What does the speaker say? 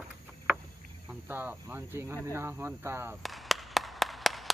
Mantap, mancingannya mantap.